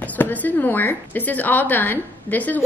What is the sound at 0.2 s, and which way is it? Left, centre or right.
A woman's voice, left.